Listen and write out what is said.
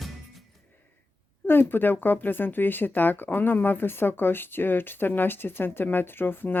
No i pudełko prezentuje się tak. Ono ma wysokość 14 cm na